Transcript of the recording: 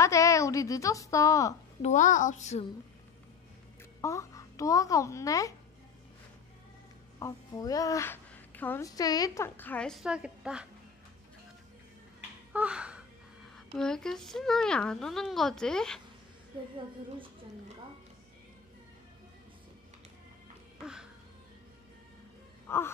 돼. 우리 늦었어. 노아 없음. 어? 노아가 없네? 아, 뭐야. 결혼식장에 일단 가 있어야겠다. 아, 왜 이렇게 신랑이 안 오는 거지? 여기가 결혼식장인가? 아.